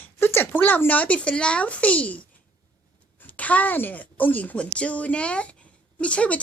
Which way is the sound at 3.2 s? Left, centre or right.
Centre.